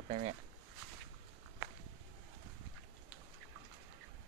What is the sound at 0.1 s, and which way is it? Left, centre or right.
Speech, centre.